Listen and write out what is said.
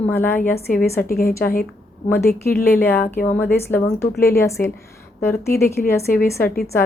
तुम्हाला या सेवेसाठी घ्यायच्या आहेत. मध्ये किडलेल्या किंवा मध्येच लवंग तुटलेली असेल तर ती देखील या सेवेसाठी.